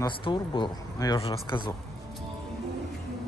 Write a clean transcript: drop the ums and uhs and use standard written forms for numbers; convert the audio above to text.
У нас тур был, но я уже рассказал.